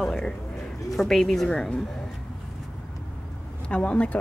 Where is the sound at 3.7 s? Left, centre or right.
Left.